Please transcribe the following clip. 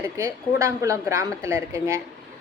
இருக்குது. கூடங்குளம் கிராமத்தில் இருக்குங்க.